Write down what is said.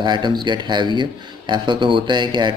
Atoms get heavier. ऐसा तो होता है कि।